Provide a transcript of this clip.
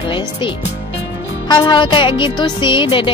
Lesti. Hal-hal kayak gitu sih Dede.